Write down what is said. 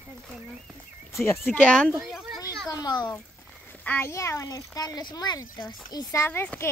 Sí, así que anda. Yo fui como allá donde están los muertos. Y sabes que.